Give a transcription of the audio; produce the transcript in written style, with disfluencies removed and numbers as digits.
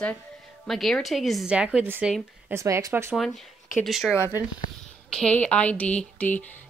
My gamertag is exactly the same as my Xbox One, Kid Destroyer 11, KIDD.